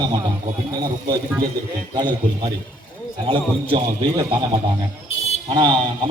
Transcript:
மாட்டாங்க. நம்ம பெண்கள்லாம் ரொம்ப வீட்டுக்குள்ளே இருந்திருக்கும், பிராய்லர் கோழி மாதிரி. அதனால கொஞ்சம் வெயில தாங்க மாட்டாங்க. ஆனால் நம்ம.